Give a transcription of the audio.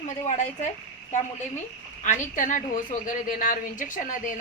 मध्ये वाढायचं आहे, त्यामुळे मी आणि त्यांना डोस वगैरे देणार, इंजेक्शन देणार.